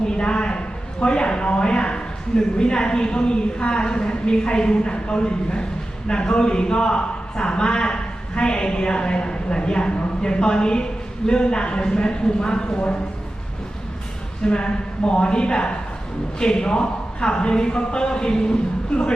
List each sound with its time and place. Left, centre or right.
0.0 s a sound: left
2.6 s a man's voice: left
14.4 s a man's voice: left